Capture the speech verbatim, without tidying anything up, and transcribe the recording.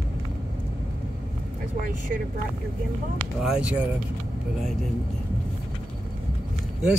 That's why you should have brought your gimbal. Well, I should have, but I didn't. This